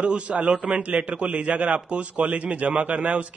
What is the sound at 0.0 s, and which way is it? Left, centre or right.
A man's voice, right.